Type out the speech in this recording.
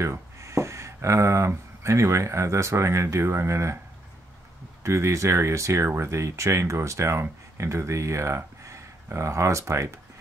Anyway, that's what I'm going to do. I'm going to do these areas here where the chain goes down into the hawsepipe.